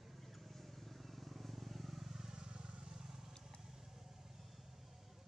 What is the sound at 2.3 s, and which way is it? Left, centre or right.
Vehicle, right.